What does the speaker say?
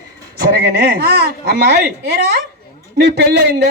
సరేగానే అమ్మాయి, ఏరా? నీ పెళ్ళి అయిందా?